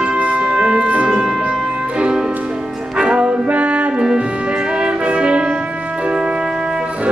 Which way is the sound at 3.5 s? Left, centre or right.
Right.